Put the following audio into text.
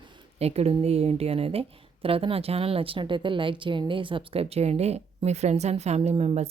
ఎక్కడుంది ఏంటి అనేది. తర్వాత నా ఛానల్ నచ్చినట్టయితే లైక్ చేయండి, సబ్స్క్రైబ్ చేయండి, మీ friends and family members.